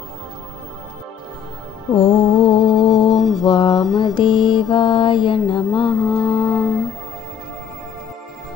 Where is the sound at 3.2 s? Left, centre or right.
Centre.